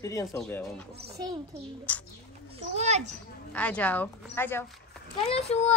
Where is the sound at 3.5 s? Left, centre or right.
Centre.